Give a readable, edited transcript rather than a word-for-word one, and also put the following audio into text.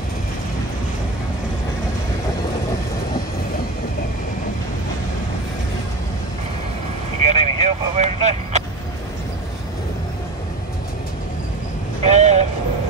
You got any help over there today? Yeah.